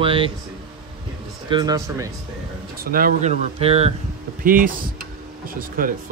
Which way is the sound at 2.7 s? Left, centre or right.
Right.